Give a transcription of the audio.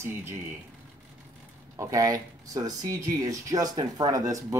CG. Okay, so the CG is just in front of this.